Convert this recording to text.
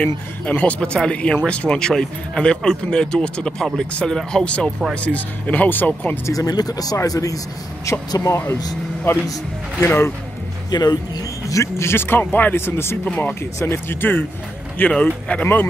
And hospitality and restaurant trade, and they've opened their doors to the public, selling at wholesale prices in wholesale quantities. I mean, look at the size of these chopped tomatoes. Are these, you just can't buy this in the supermarkets, and if you do, at the moment.